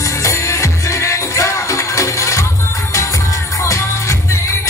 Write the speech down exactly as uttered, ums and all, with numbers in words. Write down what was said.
Aman nazar falan.